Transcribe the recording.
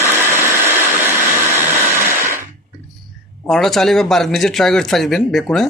অনরা চাইলে ইবা বাড়িত নিজে ট্রাই গরিত ফারিবেন বেক্কুনে।